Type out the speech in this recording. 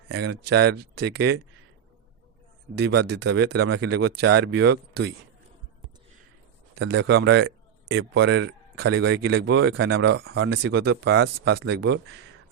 এখানে 4 থেকে 2 বাদ দিতে হবে, তাহলে আমরা কি লিখবো? 4 বিয়োগ 2। তাহলে দেখো আমরা এর পরের খালি ঘরে কী লিখবো? এখানে আমরা হর নিচ্ছি কত? 5, 5 লিখবো।